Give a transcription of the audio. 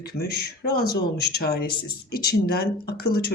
Bükmüş, razı olmuş çaresiz. İçinden akıllı.